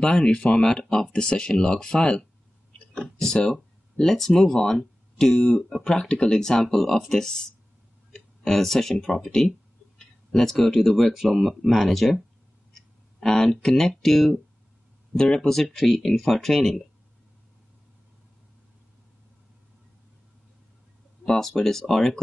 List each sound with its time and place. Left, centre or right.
0.0 s speech: centre
3.0 s a sound: centre
4.0 s speech: centre
13.2 s speech: centre
21.3 s speech: centre